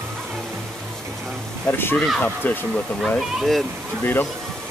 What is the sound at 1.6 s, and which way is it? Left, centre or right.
Speech, left.